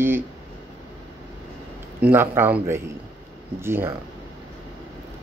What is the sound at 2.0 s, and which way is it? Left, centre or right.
Speech, centre.